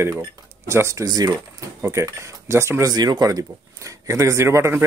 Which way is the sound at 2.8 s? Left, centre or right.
Right.